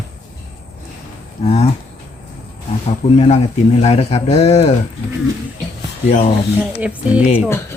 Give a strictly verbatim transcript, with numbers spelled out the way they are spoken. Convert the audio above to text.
เอา อ่าขอบคุณแม่น้องไอติมในไลน์นะครับ เด้อ เดี๋ยว เอฟซี เลข โชค